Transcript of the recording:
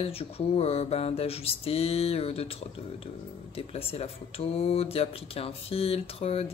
Du coup, d'ajuster, de déplacer la photo, d'y appliquer un filtre,